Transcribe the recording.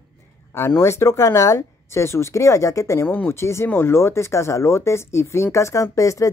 A nuestro canal se suscriba, ya que tenemos muchísimos lotes, casalotes y fincas campestres.